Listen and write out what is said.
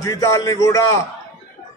జీతాల్ని కూడా.